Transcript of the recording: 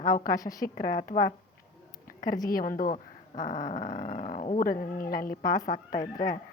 ಅವಕಾಶ ಸಿಕ್ಕರೆ ಅಥವಾ ಕರ್ಜಗಿಯ ಒಂದು ಊರಿನಲ್ಲಿ ಪಾಸ್ ಆಗ್ತಾಯಿದ್ದರೆ.